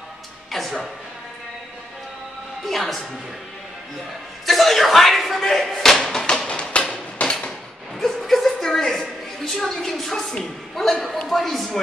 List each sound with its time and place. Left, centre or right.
0.5 s music: centre
2.7 s a woman's voice: centre
4.5 s slam: centre
6.2 s music: centre
6.5 s a sound: left
8.0 s a woman's voice: centre